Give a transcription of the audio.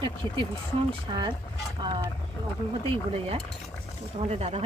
এটা খেতে ভীষণ স্বাদ আর অল্পতেই গলে যায়। তো তোমাদের দাদা।